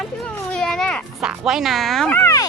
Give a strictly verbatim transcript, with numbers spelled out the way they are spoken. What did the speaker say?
ที่โรงเรียนอ่ะ สระว่ายน้ำ ใช่